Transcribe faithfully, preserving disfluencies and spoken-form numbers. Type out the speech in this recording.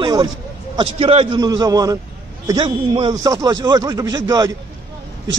اَسہِ چھِ کِراے دِژمٕژ وانَن، أکیٛاہ سَتھ لَچھ ٲٹھ لَچھ رۄپیہِ چھِ اَتھ گاڑِ۔ یہِ۔